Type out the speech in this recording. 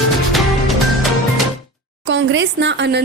કોંગ્રેસના અનંત.